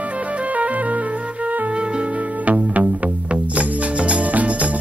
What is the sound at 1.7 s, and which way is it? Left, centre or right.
Music, right.